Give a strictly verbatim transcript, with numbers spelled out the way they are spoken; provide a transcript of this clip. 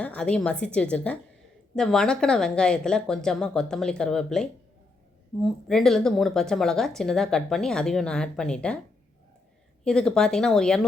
அதையும் மசிச்சு வச்சுருக்கேன். இந்த வணக்கின வெங்காயத்தில் கொஞ்சமாக கொத்தமல்லி, கருவேப்பிலை, ரெண்டுலேருந்து மூணு பச்சை மிளகா சின்னதாக கட் பண்ணி அதையும் நான் ஆட் பண்ணிட்டேன். இதுக்கு பார்த்திங்கன்னா ஒரு இரநூறு.